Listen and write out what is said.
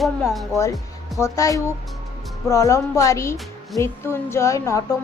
Mangal, হতায়ুক, প্রলম্বারি, Mrityunjay, not.